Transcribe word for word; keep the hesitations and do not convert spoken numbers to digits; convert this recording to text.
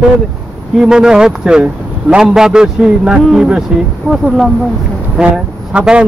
কি মনে হচ্ছে, লম্বা বেশি না কি বেশি? প্রচুর লম্বা হয়েছে। হ্যাঁ, সাধারণ।